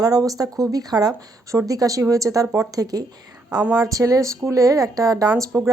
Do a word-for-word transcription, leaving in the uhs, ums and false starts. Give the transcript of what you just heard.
গলার অবস্থা খুবই খারাপ, সর্দি কাশি হয়েছে তারপর থেকেই। আমার ছেলের স্কুলের একটা ডান্স প্রোগ্রাম।